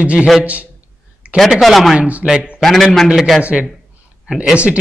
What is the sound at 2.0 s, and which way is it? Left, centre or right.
Speech, right.